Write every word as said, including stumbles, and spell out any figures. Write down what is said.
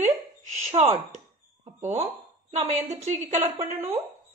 Short. அப்போ நாம எந்த ட்ரீக்கு கலர் பண்ணணும்?